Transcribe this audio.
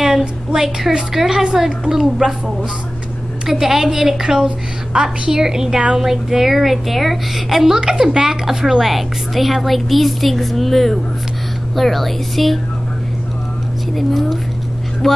And like her skirt has like little ruffles at the end, and it curls up here and down like there, right there. And look at the back of her legs. They have like these things move, literally. See? See, they move?